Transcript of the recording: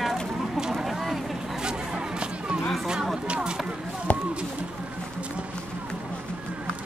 มือซ้อนหมด